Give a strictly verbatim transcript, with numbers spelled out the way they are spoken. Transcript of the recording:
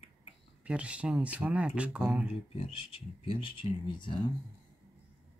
Pierścień i słoneczko. Tu będzie pierścień. Pierścień widzę.